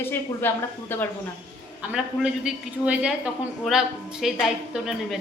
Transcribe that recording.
এসেই খুলবে, আমরা খুলতে পারবো না। আমরা খুললে যদি কিছু হয়ে যায় তখন ওরা সেই দায়িত্বটা নেবে।